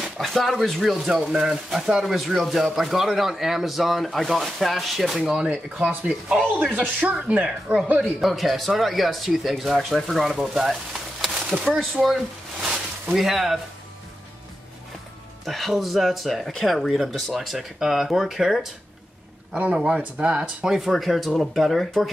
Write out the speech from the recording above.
I thought it was real dope, man. I thought it was real dope. I got it on Amazon. I got fast shipping on it. It cost me, oh, there's a shirt in there, or a hoodie. Okay, so I got you guys two things, actually. I forgot about that. The first one, we have, the hell does that say? I can't read, I'm dyslexic. 4 karat. I don't know why it's that. 24 karat's a little better. 4